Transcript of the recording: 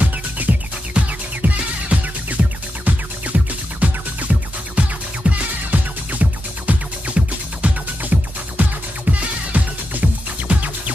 (no speech)